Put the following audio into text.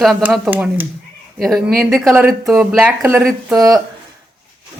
ಅಂತ ತೊಗೊಂಡಿನಿ. ಮೆಹಂದಿ ಕಲರ್ ಇತ್ತು, ಬ್ಲ್ಯಾಕ್ ಕಲರ್ ಇತ್ತು.